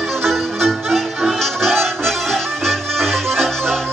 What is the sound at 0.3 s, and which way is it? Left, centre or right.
Music, centre.